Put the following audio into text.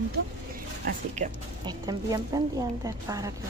Así que estén bien pendientes para que